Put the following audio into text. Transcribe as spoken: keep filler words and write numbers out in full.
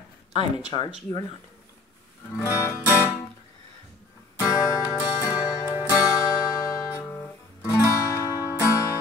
I'm in charge, you are not.